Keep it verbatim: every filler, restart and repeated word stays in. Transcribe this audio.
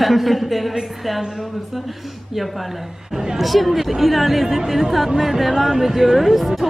Denemek isteyenler olursa yaparlar. Şimdi İran lezzetlerini tatmaya devam ediyoruz. Çok